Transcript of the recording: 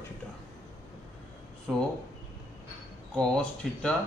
Theta. So cos theta.